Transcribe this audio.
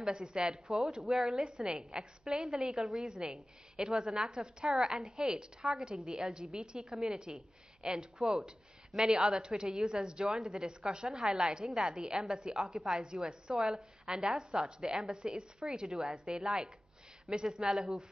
Embassy said, quote, "We're listening. Explain the legal reasoning. It was an act of terror and hate targeting the LGBT community," end quote. Many other Twitter users joined the discussion, highlighting that the embassy occupies U.S. soil and as such, the embassy is free to do as they like. Mrs. Malahoo